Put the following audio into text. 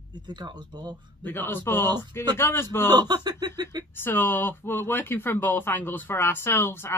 They got us both. They got us both. They got us both. So we're working from both angles for ourselves.